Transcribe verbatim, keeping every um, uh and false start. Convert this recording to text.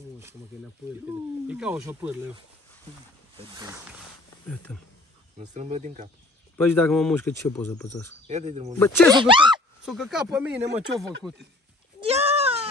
Mușcă, mă, că e pârle. E ca o șopârlă eu. Uite-l. Nu strâmbă din cap. Păi și dacă mă mușcă, ce pot să pățesc? Ia de drumul. Bă, ce s-o căcat? S-o căcat pe mine, mă, ce-o făcut? Ia!